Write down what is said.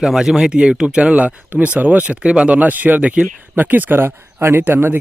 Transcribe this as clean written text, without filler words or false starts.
आपल्या माझी माहिती या यूट्यूब चॅनलला तुम्ही सर्व शेतकरी बांधवांना शेअर देखील नक्कीच करा आणि त्यांना देखील.